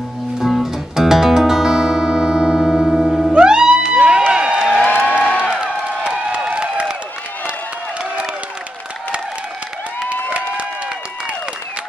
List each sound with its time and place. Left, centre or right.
0.4 s music: centre
3.0 s music: centre
3.3 s music: right
4.3 s a sound: right
4.8 s music: left
5.4 s a sound: right